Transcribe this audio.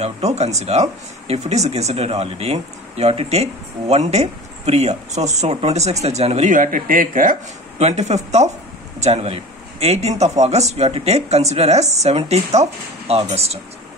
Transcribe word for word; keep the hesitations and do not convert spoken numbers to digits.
Have to consider if it is a gazetted holiday, you have to take one day prior. So, so twenty-sixth of January, you have to take twenty-fifth of January. eighteenth of August, you have to take consider as seventeenth of August.